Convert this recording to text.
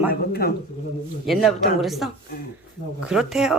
옛날부터. 옛날부터 그랬어? 그렇대요.